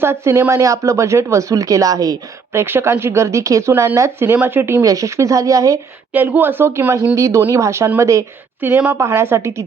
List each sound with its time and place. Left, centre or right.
0.0 s speech: right
2.5 s speech: right
3.7 s speech: right
3.9 s speech: right
4.4 s speech: right
4.8 s speech: right
6.1 s speech: right
8.6 s speech: right
9.0 s speech: right